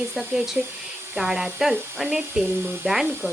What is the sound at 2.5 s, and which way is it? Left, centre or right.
Speech, right.